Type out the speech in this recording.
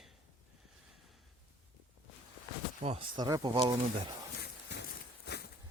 О, старе повалене дерево.